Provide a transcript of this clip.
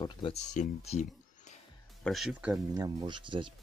27D. Прошивка меня, можно сказать,